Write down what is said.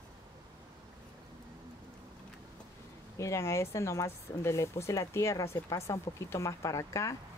Miren, a este nomás donde le puse la tierra se pasa un poquito más para acá.